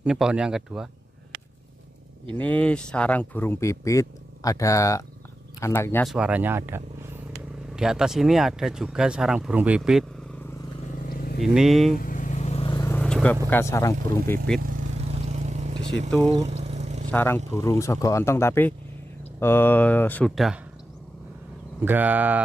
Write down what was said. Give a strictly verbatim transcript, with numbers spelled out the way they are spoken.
Ini pohon yang kedua. Ini sarang burung pipit, ada anaknya, suaranya ada. Di atas ini ada juga sarang burung pipit. Ini juga bekas sarang burung pipit. Di situ sarang burung sogo ontong, tapi eh, sudah nggak.